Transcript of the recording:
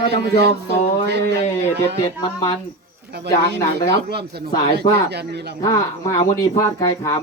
ท่านผู้ชมโอ้ยเด็ดเด็ดมันมันๆอย่างหนักนะครับ สายฟาดถ้ามหามุนีฟาดใครขา